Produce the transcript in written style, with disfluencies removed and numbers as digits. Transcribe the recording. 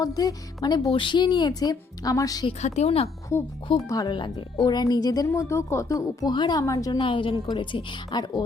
মধ্যে মানে বসিয়ে নিয়েছে, আমার শেখাতেও না খুব খুব ভালো লাগে। ওরা নিজেদের মতো কত উপহার আমার জন্য আয়োজন করেছে। আর।